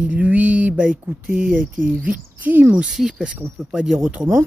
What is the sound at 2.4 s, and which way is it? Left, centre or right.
Speech, right.